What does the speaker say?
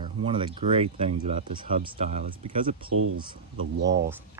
One of the great things about this Hubstyle is because it pulls the walls